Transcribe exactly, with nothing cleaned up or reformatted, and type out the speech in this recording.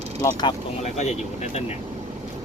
ล็อกครับตรงอะไรก็จะอยู่ในตำแหน่ง